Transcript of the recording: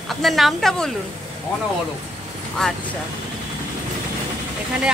আপনার নামটা বলুন। আমার নাম অলোক। আচ্ছা, এখানে।